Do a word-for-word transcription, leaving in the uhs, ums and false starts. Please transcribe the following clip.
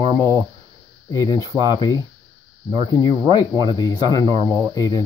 Normal eight inch floppy, nor can you write one of these on a normal eight inch.